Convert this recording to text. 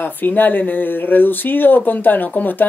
Final en el reducido. Contanos cómo están.